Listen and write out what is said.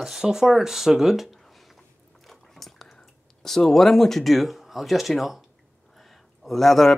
So far so good. So what I'm going to do, I'll just, lather.